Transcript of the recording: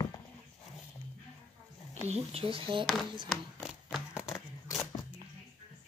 And he just had these on.